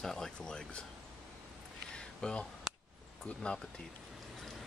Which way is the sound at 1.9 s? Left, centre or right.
Centre.